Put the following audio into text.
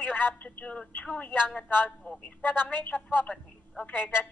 You have to do two young adult movies that are major properties, okay, that